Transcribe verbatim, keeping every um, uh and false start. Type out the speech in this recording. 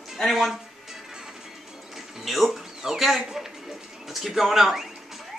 Anyone? Nope. Okay. Let's keep going up.